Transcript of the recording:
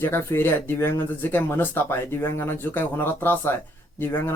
ज्या काही फेऱ्या आहेत, दिव्यांगांचा जे काही मनस्ताप आहे, दिव्यांगांना जो काही होणारा त्रास आहे, दिव्यांगांना.